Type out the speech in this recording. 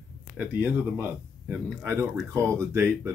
At the end of the month, and I don't recall the date, but